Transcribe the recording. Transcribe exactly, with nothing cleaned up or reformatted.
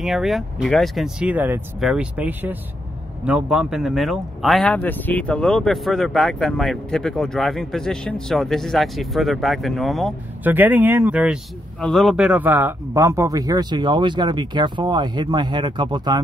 Area. You guys can see that it's very spacious. No bump in the middle. I have the seat a little bit further back than my typical driving position, so this is actually further back than normal. So getting in, there's a little bit of a bump over here, so you always gotta be careful. I hit my head a couple times.